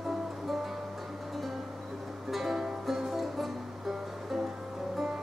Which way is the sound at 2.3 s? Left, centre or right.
Centre.